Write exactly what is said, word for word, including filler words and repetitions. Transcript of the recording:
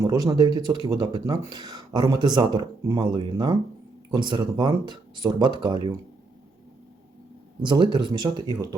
Заморожена дев'ять відсотків, вода питна, ароматизатор малина, консервант, сорбат калію. Залити, розмішати і готово.